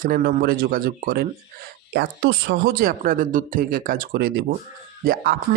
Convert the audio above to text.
নম্বরে যোগাযোগ করেন। এত সহজে আপনাদের দূর থেকে কাজ করে দেব যে আপনি।